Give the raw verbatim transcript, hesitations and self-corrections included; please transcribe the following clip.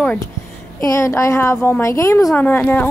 Storage. And I have all my games on that now.